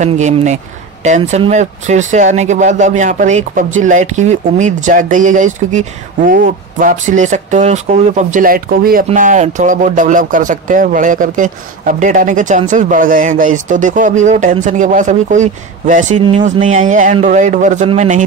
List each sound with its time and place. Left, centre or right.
0.0 s speech: right